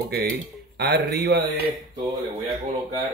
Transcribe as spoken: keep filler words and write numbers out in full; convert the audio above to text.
Ok, arriba de esto le voy a colocar.